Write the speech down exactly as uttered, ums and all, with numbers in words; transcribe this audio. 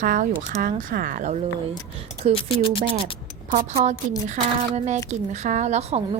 ข้าวอยู่ข้างขาเราเลย คือ feel แบบพ่อพ่อกินข้าวแม่แม่กินข้าวแล้วของหนู